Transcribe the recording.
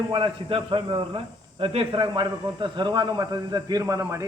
ಸಿದ್ದಪ್ಪ ಸ್ವಾಮಿ ಅವ್ರನ್ನ ಅಧ್ಯಕ್ಷರಾಗಿ ಮಾಡಬೇಕು ಅಂತ ಸರ್ವಾನುಮತದಿಂದ ತೀರ್ಮಾನ ಮಾಡಿ.